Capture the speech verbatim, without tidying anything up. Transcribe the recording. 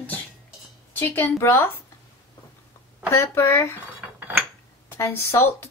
Chicken broth, pepper, and salt to